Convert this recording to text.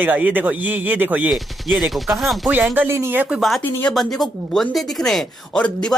ये देखो, ये देखो, ये देखो, कहाँ कोई एंगल ही नहीं है, कोई बात ही नहीं है, बंदे को बंदे दिख रहे हैं और दीवार।